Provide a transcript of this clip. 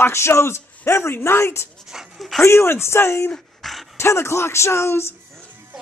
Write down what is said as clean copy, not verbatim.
Shows every night? Are you insane? 10 o'clock shows?